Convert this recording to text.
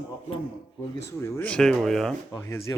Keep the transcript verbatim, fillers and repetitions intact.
Kaplan mı? Gölgesi vuruyor, vuruyor mu? Şey o ya. Bak yazıya.